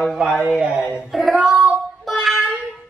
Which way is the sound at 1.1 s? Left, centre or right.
Centre.